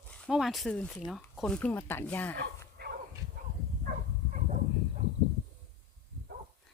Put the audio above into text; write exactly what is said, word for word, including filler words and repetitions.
เมื่อวานซืนสิเนาะคนเพิ่งมาตัดหญ้า